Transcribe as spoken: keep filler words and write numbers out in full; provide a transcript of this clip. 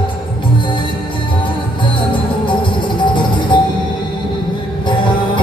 मैं क्या जानूं तकदीर है क्या।